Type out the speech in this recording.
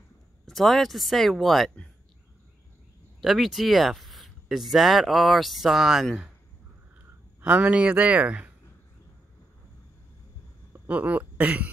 That's all I have to say. What? WTF? Is that our son? How many are there?